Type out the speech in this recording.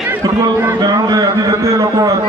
Football ଗ୍ରାଉଣ୍ଡରେ ଆଜି ଯେତେ ଲୋକ।